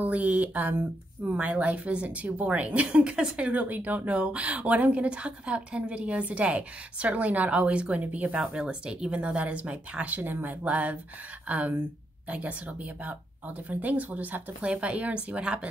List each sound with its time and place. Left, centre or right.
0.0 s a woman's voice: right
8.5 s a woman's voice: centre; by 14.4 s right
14.6 s a woman's voice: right